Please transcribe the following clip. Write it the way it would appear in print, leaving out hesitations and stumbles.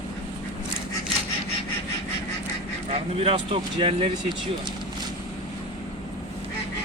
Karnı biraz tok, ciğerleri seçiyor.